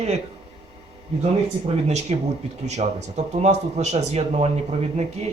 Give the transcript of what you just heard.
І до них ці провіднички будуть підключатися. Тобто у нас тут лише з'єднувальні провідники.